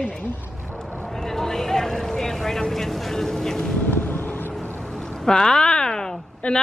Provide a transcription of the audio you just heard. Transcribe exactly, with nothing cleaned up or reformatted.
And then lay down in the sand right up against their little yeah. Wow. And